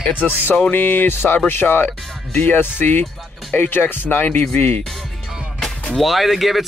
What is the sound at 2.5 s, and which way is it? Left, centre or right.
Speech, left.